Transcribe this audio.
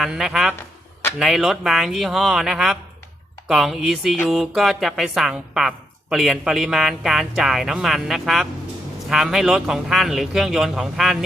นะครับ ในรถบางยี่ห้อนะครับ กล่อง ECU ก็จะไปสั่งปรับเปลี่ยนปริมาณการจ่ายน้ำมันนะครับ ทำให้รถของท่านหรือเครื่องยนต์ของท่าน